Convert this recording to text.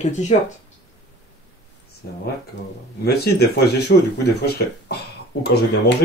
Le t-shirt. C'est vrai que. Mais si, des fois j'ai chaud, du coup, des fois je serais. Ah, ou quand j'ai bien mangé.